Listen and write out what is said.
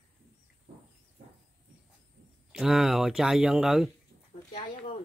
អាចៃយ៉ាងទៅ ចៃកូន។